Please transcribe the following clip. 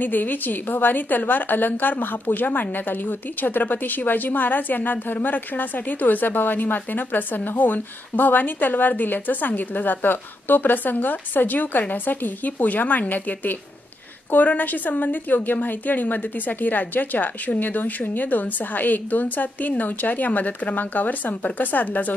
देवीची भवानी तलवार अलंकार महापूजा मांडण्यात आली होती. छत्रपती शिवाजी महाराज यांना धर्मरक्षणासाठी तुळजाभवानी मातेनं प्रसन्न होऊन भवानी तलवार दिल्याचं सांगितलं जातं. तो प्रसंग सजीव करण्यासाठी ही पूजा मांडण्यात येते. कोरोनाशी संबंधित योग्य माहिती आणि मदतीसाठी राज्याच्या 02026127394 या मदत क्रमांकावर संपर्क साधला जाऊ.